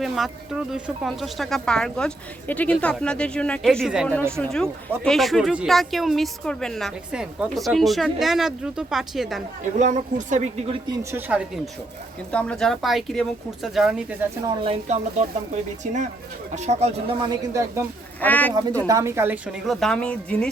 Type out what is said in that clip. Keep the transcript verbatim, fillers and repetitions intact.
মাত্র দুশো পঞ্চাশ টাকা পার গজ। এটা কিন্তু আপনাদের জন্য একটা এই ডিজাইনটা দেখেন সুবর্ণ সুযোগ। আপু, কতটা এই সুযোগটা কেউ মিস করবেন না। দেখছেন কতটা gorgeous? Screenshot দেন আর দ্রুত পাঠিয়ে দেন। এগুলো আমরা খুচরা বিক্রি করি তিনশো সাড়ে তিনশো, কিন্তু আমরা যারা পাইকারি এবং খুচরা যারা নিতে চাচ্ছেন অনলাইন তো আমরা দরদাম করে বেচি না। আর সকাল সন্ধ্যা মানে কিন্তু একদম অনেকে ভাবেন যে দামি কালেকশন, এগুলো দামি জিনিস।